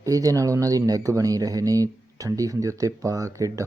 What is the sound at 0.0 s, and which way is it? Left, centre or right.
Speech, right.